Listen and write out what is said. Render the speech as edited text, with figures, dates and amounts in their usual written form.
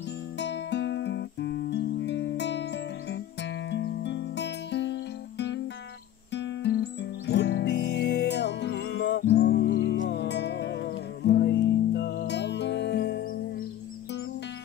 කොටියේ අම්මා අම්මා මයි තාම.